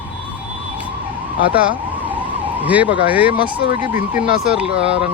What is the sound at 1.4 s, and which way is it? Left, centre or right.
Emergency vehicle, left.